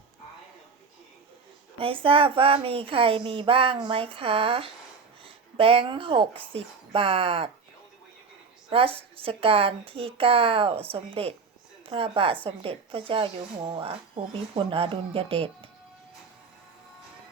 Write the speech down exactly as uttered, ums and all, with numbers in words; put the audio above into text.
ไม่ทราบว่ามีใครมีบ้างไหมคะ แบงค์หกสิบบาท รัชกาลที่เก้าสมเด็จพระบาทสมเด็จพระเจ้าอยู่หัวภูมิพลอดุลยเดช